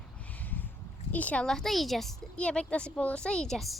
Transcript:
İnşallah da yiyeceğiz. Yemek nasip olursa yiyeceğiz.